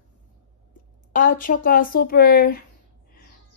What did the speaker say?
At saka super.